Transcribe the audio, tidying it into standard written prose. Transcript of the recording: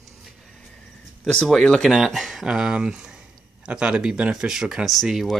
This is what you're looking at. I thought it'd be beneficial to kind of see what